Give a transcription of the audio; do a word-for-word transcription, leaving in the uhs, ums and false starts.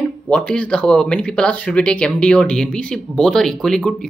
What is the, uh, many people ask, should we take M D or D N B? See, both are equally good. You